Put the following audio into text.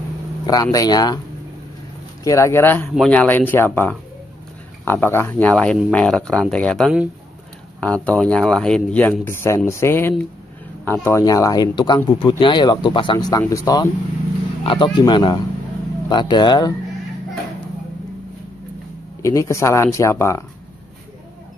Rantainya. Kira-kira mau nyalain siapa? Apakah nyalahin merek rantai keteng, atau nyalahin yang desain mesin, atau nyalahin tukang bubutnya ya waktu pasang stang piston, atau gimana? Padahal ini kesalahan siapa?